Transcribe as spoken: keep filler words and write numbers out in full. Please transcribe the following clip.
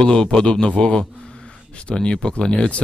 Голову подобно вору, что они поклоняются.